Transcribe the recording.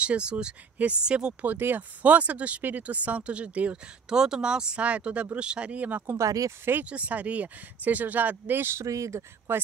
Jesus, receba o poder, a força do Espírito Santo de Deus. Todo mal sai, toda bruxaria, macumbaria, feitiçaria, seja já destruída com as